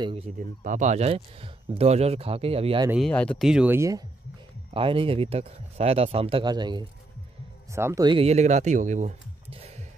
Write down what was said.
किसी दिन पापा आ जाएं दो हजार खा के, अभी आए नहीं है, आज तो तीज हो गई है, आए नहीं अभी तक, शायद आज शाम तक आ जाएंगे। शाम तो हो ही गई है लेकिन आते ही होंगे वो।